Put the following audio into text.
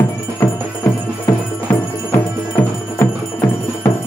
(no speech)